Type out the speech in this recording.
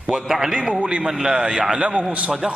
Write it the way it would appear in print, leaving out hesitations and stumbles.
Wa ta'limuhu liman la ya'lamuhu sadaqah.